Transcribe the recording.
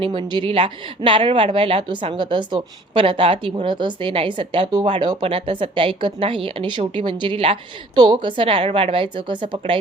आणि मंजिरीला नारळ वाढवायला तो सांगत असतो. पण आता ती म्हणत असते, नाही सत्या, तू वाढव. पण आता सत्या ऐकत नाही आणि शेवटी मंजिरीला तो कसं नारळ वाढवायचं, कसं पकडायचं.